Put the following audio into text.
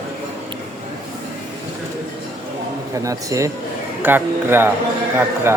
এখানে আছে কাঁকড়া, কাঁকড়া।